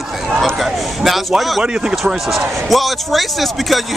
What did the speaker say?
Okay. Now, why do you think it's racist? Well, it's racist because you